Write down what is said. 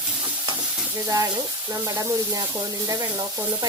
ഇതാണ് നമ്മുടെ മുരിങ്ങാക്കോലിന്റെ വെള്ളമൊക്കെ ഒന്ന്.